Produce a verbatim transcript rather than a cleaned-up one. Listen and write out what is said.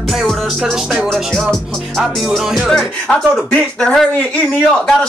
Play with us, cause it stay with us, yo. I be with them here. I told the bitch to hurry and eat me up. Got a